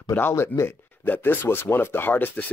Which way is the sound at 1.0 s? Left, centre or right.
Left.